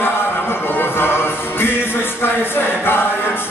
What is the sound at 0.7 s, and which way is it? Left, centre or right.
Music, left.